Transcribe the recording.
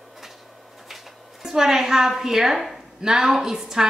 This is what I have here. Now it's time.